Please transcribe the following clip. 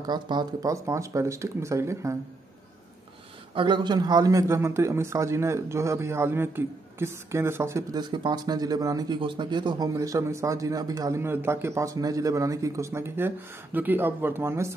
आकाश भारत के पास 5 बैलिस्टिक मिसाइलें हैं। अगला क्वेश्चन, हाल ही में गृह मंत्री अमित शाह जी ने जो है अभी हाल ही में किस केंद्र शासित प्रदेश के 5 नए जिले बनाने की घोषणा की है? तो होम मिनिस्टर अमित शाह जी ने अभी हाल ही में लद्दाख के 5 नए जिले बनाने की घोषणा की है, जो कि अब वर्तमान में।